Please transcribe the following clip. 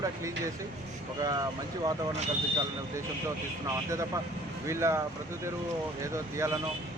కూడా క్లీన్ చేసి ఒక మంచి వాతావరణం కల్పించాలనే ఉద్దేశంతో తీస్తున్నాం. అంతే తప్ప వీళ్ళ బ్రతుకు తెరువు ఏదో తీయాలనో.